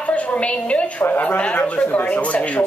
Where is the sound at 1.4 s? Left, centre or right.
Left.